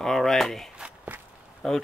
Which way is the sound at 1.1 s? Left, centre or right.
Right.